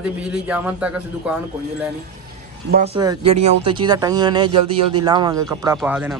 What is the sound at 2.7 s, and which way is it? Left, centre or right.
A man's voice, right.